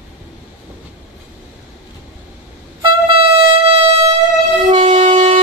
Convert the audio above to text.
(no speech)